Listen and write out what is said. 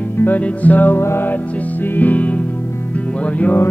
But it's so hard to see while you're